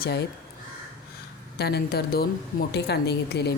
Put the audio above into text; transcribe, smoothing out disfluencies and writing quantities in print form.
आहेत. त्यानंतर 2 मोठे कांदे घेतलेले.